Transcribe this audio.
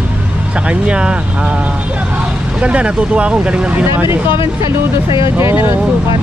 Sa kanya, maganda, natutuwa ako, ang galing ng ginawa niya. Dami rin comment, saludo sa'yo, General Sukat.